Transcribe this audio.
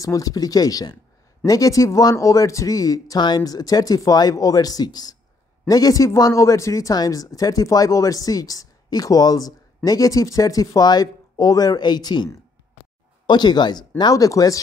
Multiplication. Negative 1 over 3 times 35 over 6. Negative 1 over 3 times 35 over 6 equals negative 35 over 18. Okay guys, now the question.